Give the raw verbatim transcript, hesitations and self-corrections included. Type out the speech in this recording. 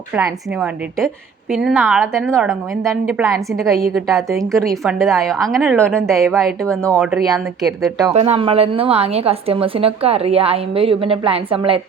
പ്ലാന്റ്സിന് വേണ്ടിയിട്ട്. പിന്നെ നാളെ തന്നെ തുടങ്ങും, എന്താണ് എന്റെ പ്ലാന്റ്സിന്റെ കയ്യിൽ കിട്ടാത്തത്, എനിക്ക് റീഫണ്ട് തായോ, അങ്ങനെയുള്ളവരും ദയവായിട്ട് വന്ന് ഓർഡർ ചെയ്യാൻ നിൽക്കരുത് കേട്ടോ. അപ്പോൾ നമ്മളിന്ന് വാങ്ങിയ കസ്റ്റമേഴ്സിനൊക്കെ അറിയാം അമ്പത് രൂപേന്റെ പ്ലാന്റ്സ് നമ്മൾ.